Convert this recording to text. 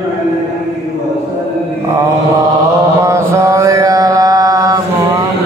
Allahumma sholli ala Muhammad.